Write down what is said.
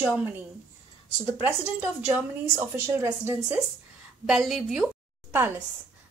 Germany. So the president of Germany's official residence is Bellevue Palace.